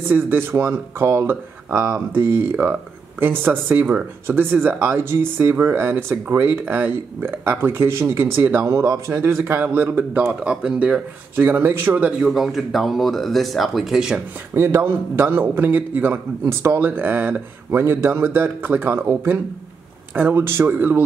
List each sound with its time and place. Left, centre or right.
0.1 s speech: right
10.4 s speech: centre
11.3 s speech: right
12.2 s speech: centre
14.5 s speech: right